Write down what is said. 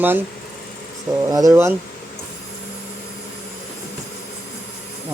Naman. So, another one.